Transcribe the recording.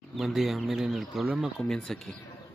Buen día, miren, el problema comienza aquí.